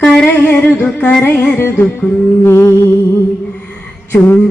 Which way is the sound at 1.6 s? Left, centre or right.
Left.